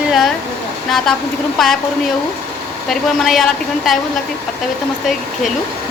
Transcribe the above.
ना आता आपण तिकडून पाया पडून येऊ, तरी पण मला याला तिकडून टाईमच लागते. पत्ता बित्ता मस्त खेळू.